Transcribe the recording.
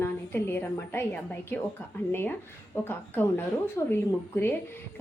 నాన్న అయితే లేరనమాట. ఈ అబ్బాయికి ఒక అన్నయ్య, ఒక అక్క ఉన్నారు. సో వీళ్ళు ముగ్గురే.